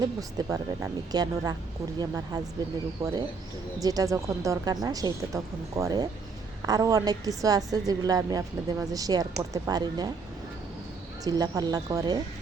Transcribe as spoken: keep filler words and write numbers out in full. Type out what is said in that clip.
বুঝতে পারবেন আমি কেন রাগ করি আমার হাজবেন্ডের উপরে। যেটা যখন দরকার না সেইটা তখন করে। আরও অনেক কিছু আছে যেগুলো আমি আপনাদের মাঝে শেয়ার করতে পারি না, চিল্লাফাল্লা করে।